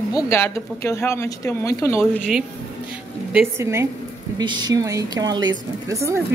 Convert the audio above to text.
Bugado, porque eu realmente tenho muito nojo desse, né, bichinho aí que é uma lesma. Dessas lesminhas.